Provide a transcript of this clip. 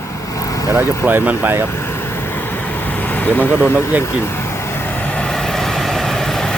แต่เราจะปล่อยมันไปครับ เดี๋ยวมันก็โดนนกเอี้ยงกิน